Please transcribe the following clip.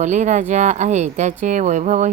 बलिराजा आहे. त्याचे वैभवही.